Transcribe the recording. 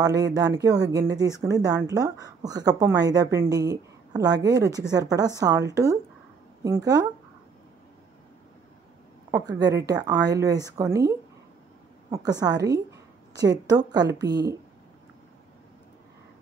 దానికి ఒక గిన్నె తీసుకుని దాంట్లో ఒక కప్పు మైదా పిండి, అలాగే రుచికి సరిపడా సాల్ట్, ఇంకా ఒక గరిటె ఆయిల్ వేసుకొని ఒక్కసారి చేత్తో కలిపి.